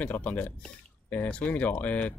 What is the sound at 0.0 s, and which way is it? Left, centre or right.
Speech, centre.